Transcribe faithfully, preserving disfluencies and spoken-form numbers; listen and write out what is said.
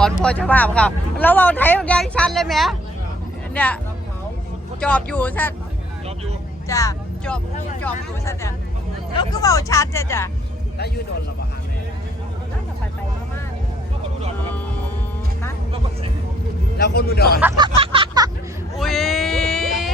อนพ่อเจ้าภาพค่ะ แล้วเราไทยยังชัดเลยไหม เนี่ย จอบอยู่สั้น จอบอยู่ จ้ะจอบจอบอยู่สั้นเนี่ย แล้วก็เบาชัดจ้ะจ้ะ แล้วยูโดนหรอปะฮะแม่ แล้วคนอุดร อุ้ย